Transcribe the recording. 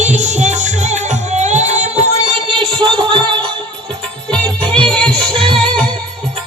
শেষে মরে কি শোভায় তীর্থে এসে।